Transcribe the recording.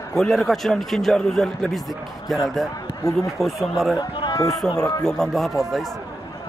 Golleri kaçıran ikinci yarıda özellikle bizdik genelde. Bulduğumuz pozisyonları pozisyon olarak yoldan daha fazlayız.